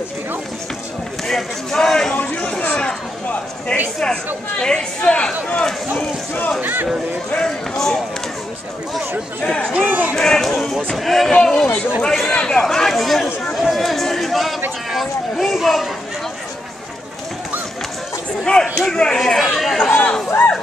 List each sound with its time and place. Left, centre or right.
1.2 s speech: centre
2.7 s a sound: centre
3.7 s speech: centre
6.6 s speech: right
7.7 s speech: centre
9.4 s speech: centre
9.7 s speech: right
10.1 s speech: centre
11.4 s speech: centre
12.3 s speech: centre
18.4 s speech: centre
19.1 s speech: centre
20.2 s speech: left